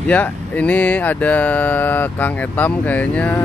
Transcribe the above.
Ya, ini ada Kang Etam kayaknya.